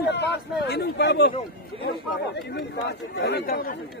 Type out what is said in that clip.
Kinung pabo.